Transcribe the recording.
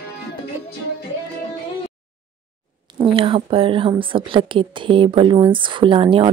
यहाँ पर हम सब लगे थे बलून्स फुलाने और।